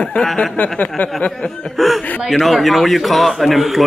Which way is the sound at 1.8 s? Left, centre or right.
Centre.